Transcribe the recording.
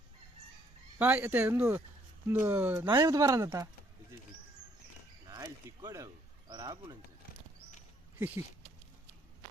ಬಾಯ್ ಅತ್ತೆ ಒಂದು ಒಂದು ನಾಯಿ ಬರಂದತ್ತ. ನಾಯಿ ತಿಕ್ಕೋಡವು ಅವ್ರು ಆಪುನಂಚ.